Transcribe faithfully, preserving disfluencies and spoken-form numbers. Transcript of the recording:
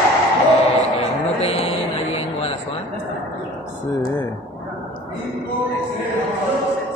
Eh, en un Open allí en Guadassuar. Sí.